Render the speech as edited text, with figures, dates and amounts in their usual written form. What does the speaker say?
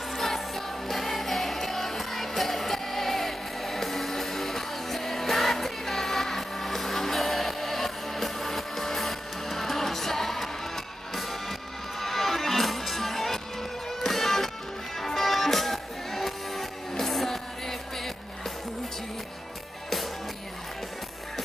E so bene che ormai per te alternativa a me non c'è, non c'è. Sarebbe una bugia mia.